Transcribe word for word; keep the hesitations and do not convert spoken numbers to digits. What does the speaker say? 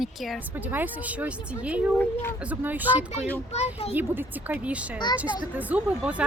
Сподіваюся, що з цією зубною щіткою їй буде цікавіше чистити зуби, бо зараз.